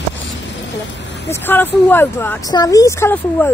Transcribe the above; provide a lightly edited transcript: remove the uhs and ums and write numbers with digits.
There's colourful roadworks. Now these colourful